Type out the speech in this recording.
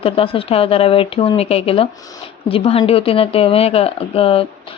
तर तसंच ठेवा. जरा वेळ ठेवून मी काय केलं, जी भांडी होती ना ते म्हणजे का.